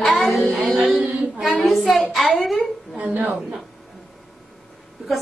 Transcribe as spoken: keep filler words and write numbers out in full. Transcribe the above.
Al. Can you say al? No. No. Because.